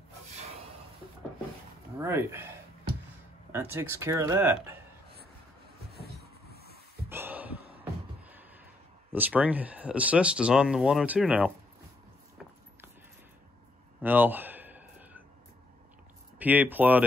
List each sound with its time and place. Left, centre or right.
2.0 s speech: centre
3.5 s speech: centre
5.9 s vehicle: right
7.1 s gasp: centre
7.8 s beatboxing: centre
9.1 s speech: centre
14.0 s a sound: centre
16.3 s speech: centre